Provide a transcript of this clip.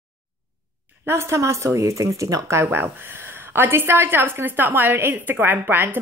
Last time I saw you, things did not go well. I decided I was going to start my own Instagram brand.